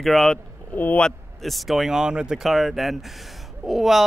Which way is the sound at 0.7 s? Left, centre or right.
Left.